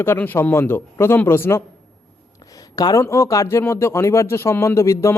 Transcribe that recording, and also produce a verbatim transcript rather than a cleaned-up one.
কারণ সম্বন্ধ। প্রথম প্রশ্ন, কারণ ও কার্যের মধ্যে অনিবার্য সম্বন্ধ বিদ্যমান।